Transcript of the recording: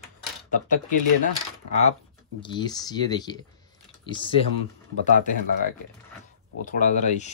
तब तक के लिए ना आप ये देखिए, इससे हम बताते हैं लगा के, वो थोड़ा ज़रा।